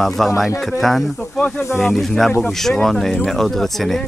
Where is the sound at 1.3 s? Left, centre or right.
Centre.